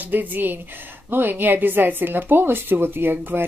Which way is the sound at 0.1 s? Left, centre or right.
Right.